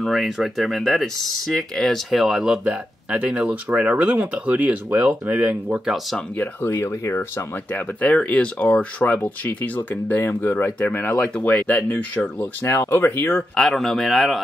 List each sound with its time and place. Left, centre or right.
0.0 s speech: centre
2.7 s speech: centre
6.3 s speech: left
6.7 s speech: left
8.0 s speech: centre
11.3 s speech: centre
13.6 s speech: centre